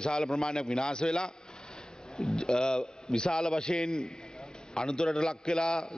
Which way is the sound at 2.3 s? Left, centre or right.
Left.